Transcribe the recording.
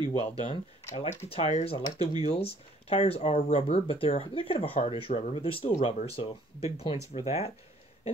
Well done. I like the tires. I like the wheels. Tires are rubber, but they're kind of a hardish rubber, but they're still rubber, so big points for that. And